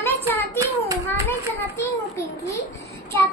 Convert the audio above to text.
मैं चाहती हूँ, हाँ मैं चाहती हूँ पिंकी। क्या?